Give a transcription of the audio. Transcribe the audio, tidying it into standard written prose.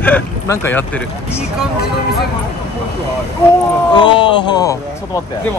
なんかやってる。いい感じの店っぽくはある。おお、ちょっと待って。でも。